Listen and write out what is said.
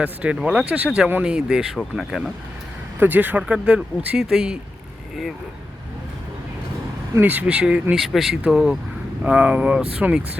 State বলা হচ্ছে, সে যেমনই দেশ হোক না কেন, তো যে সরকারদের উচিত এই নিষ্পেষিত শ্রমিক।